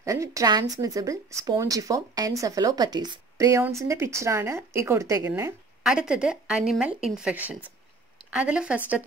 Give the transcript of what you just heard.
Transmissible spongiform എൻസെഫലോപ്പറ്റീസ്. പ്രിയോൺസിന്റെ പിക്ചറാണ് ഈ കൊടുത്തേക്കുന്നത്. അടുത്തത് അനിമൽ ഇൻഫെക്ഷൻസ്. അതിൽ ഫസ്റ്റ്.